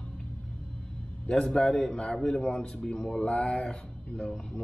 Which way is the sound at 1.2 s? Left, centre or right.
Centre.